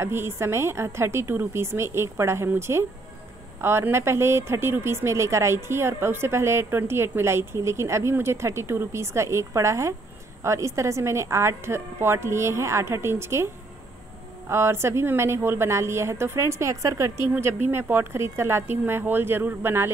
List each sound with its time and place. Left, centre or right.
0.0 s speech: right
14.5 s speech: right